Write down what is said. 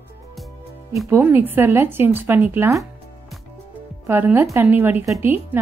இப்போது மிக்சரில் சேஞ்ச் பண்ணிக்கலாம். பாருங்கள், தண்ணி வடிகட்டி.